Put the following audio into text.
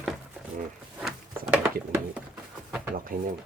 สายเก็บอย่างนี้ ล็อกให้แน่น